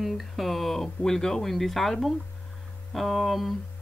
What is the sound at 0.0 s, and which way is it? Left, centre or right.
Speech, centre.